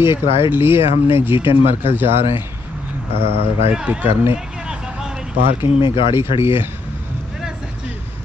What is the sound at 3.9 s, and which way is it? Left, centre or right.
Speech, right.